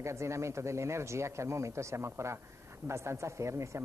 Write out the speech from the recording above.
Immagazzinamento dell'energia, che al momento siamo ancora abbastanza fermi. Siamo